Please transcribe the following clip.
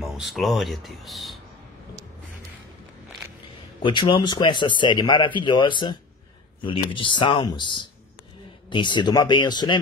Irmãos, glória a Deus. Continuamos com essa série maravilhosa no livro de Salmos. Tem sido uma bênção, né,